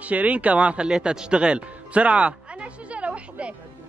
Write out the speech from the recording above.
شيرين كمان خليتها تشتغل بسرعة. أنا شجرة وحدة.